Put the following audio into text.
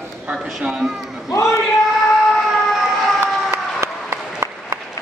Harkishan Ahuja.